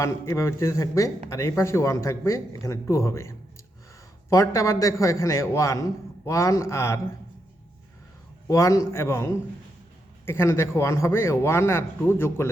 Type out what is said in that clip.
One এভাবে যেতে থাকবে, আর এই পাশে ওয়ান থাকবে, এখানে টু হবে। পরটা আবার দেখো, এখানে ওয়ান ওয়ান আর ওয়ান এবং এখানে দেখো ওয়ান হবে, ওয়ান আর টু যোগ করলে।